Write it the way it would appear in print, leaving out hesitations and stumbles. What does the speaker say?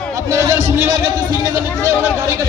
আপনারা যারা শিবলি ভাইয়ের কাছে সিগনেচার নিতে চান, ওনার গাড়ির কাছে।